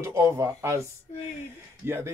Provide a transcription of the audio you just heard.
Over us. Right. Yeah.